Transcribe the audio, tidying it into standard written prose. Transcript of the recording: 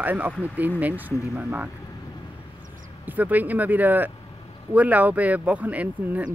Allem auch mit den Menschen, die man mag. Ich verbringe immer wieder Urlaube, Wochenenden.